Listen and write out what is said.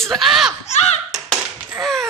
Ah!